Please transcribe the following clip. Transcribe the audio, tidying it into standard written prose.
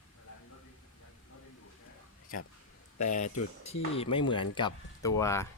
ครับแต่จุดที่ไม่เหมือนกับตัว